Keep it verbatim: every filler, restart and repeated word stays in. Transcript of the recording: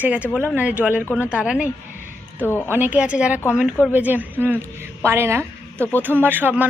গেছে, বললাম না যে জলের কোনো তাড়া নেই। তো অনেকে আছে যারা কমেন্ট করবে যে হুম পারে না, তো প্রথমবার সব মানুষ।